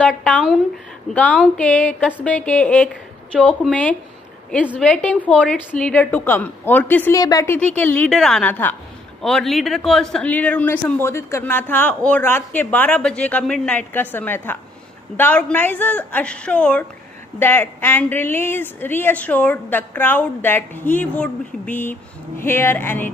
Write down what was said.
The town, गांव के कस्बे के एक चौक में, is waiting for its leader to come. और किस लिए बैठी थी कि लीडर आना था और लीडर उन्हें संबोधित करना था और रात के 12 बजे का मिडनाइट का समय था। The organizer assured that and reassured the crowd that he would be here any.